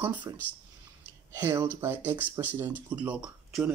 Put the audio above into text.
Conference held by ex-President Goodluck Jonathan.